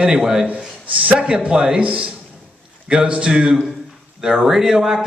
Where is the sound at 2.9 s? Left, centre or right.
Right.